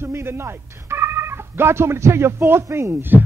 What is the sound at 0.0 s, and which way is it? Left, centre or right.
A man's voice, right.